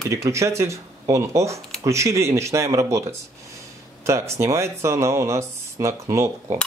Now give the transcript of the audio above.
Переключатель on-off. Включили и начинаем работать. Так, снимается она у нас на кнопку.